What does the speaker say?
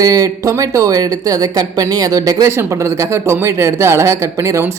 Tomato எடுத்து அதை cut பண்ணி அதை டெக்கரேஷன் பண்ணுறதுக்காக டொமேட்டோ எடுத்து அழகாக கட் பண்ணி ரவுண்ட்.